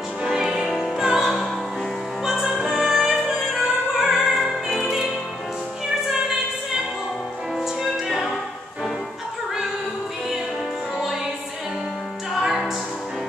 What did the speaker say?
Chewing gum. What's a five-letter word meaning? Here's an example. Two down. A Peruvian poison dart.